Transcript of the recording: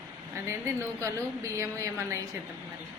అదేంటి నూకలు బియ్యము ఏమన్నా వేసేద్దాం మరి.